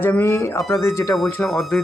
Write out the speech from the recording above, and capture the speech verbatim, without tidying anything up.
আজ আমি আপনাদের যেটা বলছিলাম, অদ্বৈত।